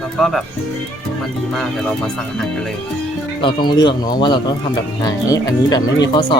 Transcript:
แล้วก็แบบ มันดีมากเดี๋ยวเรามาสั่งอาหารกันเลย เราต้องเลือกเนาะว่าเราต้องทำแบบไหน อันนี้แบบไม่มีข้อศอก